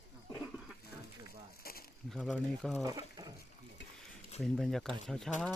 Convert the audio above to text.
ครับแล้วนี่ก็ เป็นบรรยากาศเช้าๆ